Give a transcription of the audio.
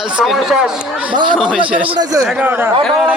সময় শেষ।